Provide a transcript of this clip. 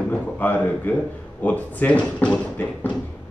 Jednako ARG od C od T.